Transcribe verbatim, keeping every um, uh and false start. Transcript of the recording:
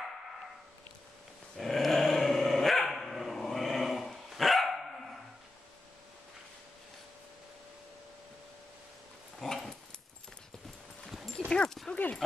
Get her. Go get her.